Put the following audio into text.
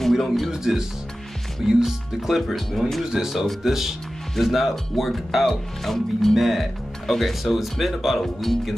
We don't use this. We use the clippers. We don't use this. So if this does not work out, I'm gonna be mad. Okay, so it's been about a week and